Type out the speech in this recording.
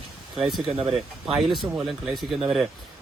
ക്ലേശിക്കുന്നവര്, piles മൂലം ക്ലേശിക്കുന്നവര്,